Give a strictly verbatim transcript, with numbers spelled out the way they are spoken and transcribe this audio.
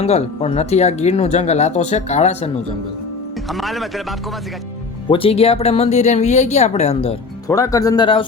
જંગલ પણ નથી આ ગીરનું જંગલ, આ તો છે કાળાસરનું જંગલ. પહોંચી ગયા આપણે મંદિરે ને વીએ ગયા આપણે અંદર. થોડાક જ અંદર આવશું.